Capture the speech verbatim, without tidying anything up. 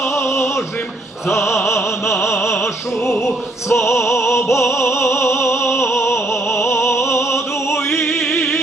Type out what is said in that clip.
За нашу свободу.